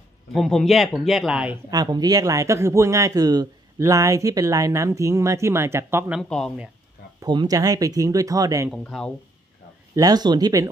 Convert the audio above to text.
ผมแยกลายผมจะแยกลายก็คือพูดง่ายคือลายที่เป็นลายน้ำทิ้งมาที่มาจากก๊อกน้ำกรองเนี่ย ผมจะให้ไปทิ้งด้วยท่อแดงของเขา แล้วส่วนที่เป็น